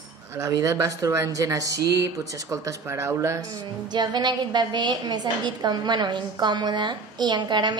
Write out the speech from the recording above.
A la vida et vas trobant gent així, potser escoltes paraules. Jo fent aquest paper m'he sentit com, bueno, incòmoda i encara.